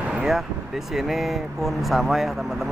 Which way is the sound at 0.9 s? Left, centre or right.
Centre.